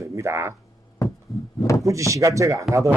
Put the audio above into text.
됩니다. 굳이 시가잭 안 하더라도.